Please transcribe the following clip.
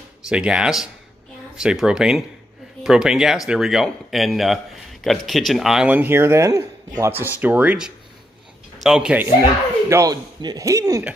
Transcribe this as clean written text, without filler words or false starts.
Say gas. Gas. Say propane. Propane. Propane gas. There we go. And got the kitchen island here then. Lots of storage. Okay. And then, no, Hayden.